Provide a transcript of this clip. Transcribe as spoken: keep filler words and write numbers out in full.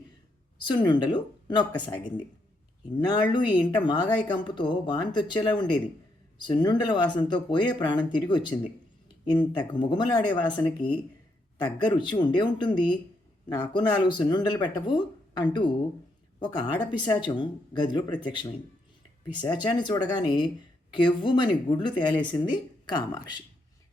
సున్నుండలు నొక్కసాగింది. ఇన్నాళ్ళు ఈ ఇంట మాగాయి కంపుతో వాంతొచ్చేలా ఉండేది. సున్నుండల వాసనతో పోయే ప్రాణం తిరిగి వచ్చింది. ఇంత గుమగుమలాడే వాసనకి తగ్గ రుచి ఉండే ఉంటుంది. నాకు నాలుగు సున్నుండలు పెట్టవు అంటూ ఒక ఆడపిశాచం గదిలో ప్రత్యక్షమైంది. పిశాచాన్ని చూడగానే కెవ్వుమని గుడ్లు తేలేసింది కామాక్షి.